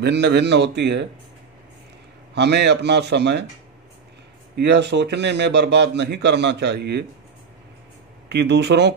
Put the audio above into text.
भिन्न भिन्न होती है। हमें अपना समय यह सोचने में बर्बाद नहीं करना चाहिए कि दूसरों।